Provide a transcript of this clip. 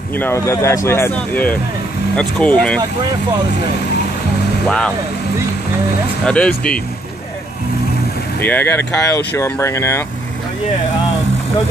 You know, that's actually had, yeah. That's cool, man. That's my grandfather's name. Wow. Yeah, deep, man. That is deep. Yeah, I got a Kyosho I'm bringing out. Oh, yeah. No.